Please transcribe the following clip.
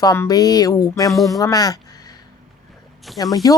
ซอมบี้อู้แมงมุมก็มา อย่ามายุ่ง